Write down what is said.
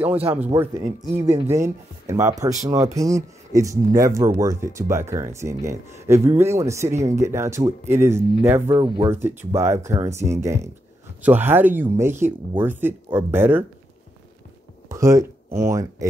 The only time it's worth it. And even then, in my personal opinion, it's never worth it to buy currency in games. If you really want to sit here and get down to it, it is never worth it to buy currency in games. So how do you make it worth it or better? Put on a